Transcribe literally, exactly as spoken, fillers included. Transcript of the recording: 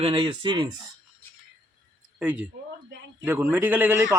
এই যে সিরিঞ্জ, এই যে দেখুন, মেডিকেলে গেলেই।